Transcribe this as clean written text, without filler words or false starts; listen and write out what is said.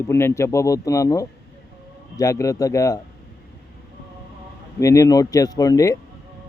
ఇప్పుడు నేను చెప్పబోతున్నాను, జాగ్రత్తగా విని నోట్ చేసుకోండి.